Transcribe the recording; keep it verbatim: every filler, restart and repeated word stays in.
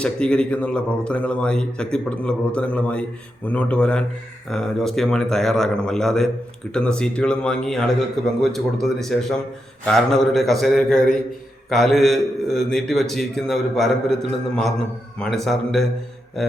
ശക്തീകരിക്കുന്നുള്ള പ്രവർത്തനങ്ങളുമായി, ശക്തിപ്പെടുത്തുന്ന പ്രവർത്തനങ്ങളുമായി മുന്നോട്ട് വരാൻ ജോസ് കെ മാണി തയ്യാറാകണം. അല്ലാതെ കിട്ടുന്ന സീറ്റുകളും വാങ്ങി ആളുകൾക്ക് പങ്കുവെച്ച് കൊടുത്തതിന് ശേഷം കാരണവരുടെ കസേരയിൽ കയറി കാല് നീട്ടി വച്ചിരിക്കുന്ന ഒരു പാരമ്പര്യത്തിൽ നിന്ന് മാറണം. മാണി സാറിന്റെ.